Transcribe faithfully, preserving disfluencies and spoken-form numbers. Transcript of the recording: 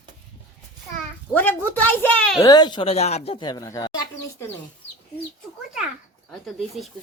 ওরে গুতো আইছে। এই সরে যা, আর যেতে হবে না, সর। একটু নিস তো নে। হয়তো দিছিস।